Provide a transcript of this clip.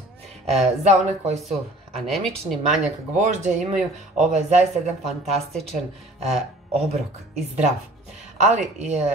Za one koji su anemični, manjak gvožđa imaju, ovo je zaista jedan fantastičan obrok i zdrav. Ali je